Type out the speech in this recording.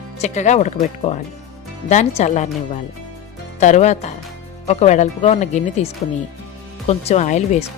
చిక్కగా ఉడకబెట్టుకోవాలి. దాన్ని చల్లారనివ్వాలి. తరువాత ఒక వెడల్పుగా ఉన్న గిన్నె తీసుకుని కొంచెం ఆయిల్ వేసుకుని.